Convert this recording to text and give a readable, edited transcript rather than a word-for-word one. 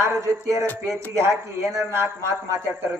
ಯಾರ ಜೊತೆಯರ ಪೇಚಿಗೆ ಹಾಕಿ ಏನಾರ ನಾಲ್ಕು ಮಾತು ಮಾತಾಡ್ತಾರ.